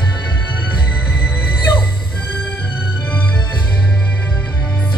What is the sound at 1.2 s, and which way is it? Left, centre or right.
Music, left.